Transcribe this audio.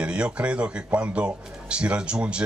Io credo che quando si raggiunge